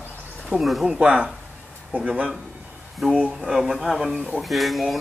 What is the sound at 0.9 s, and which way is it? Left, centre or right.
Speech, centre.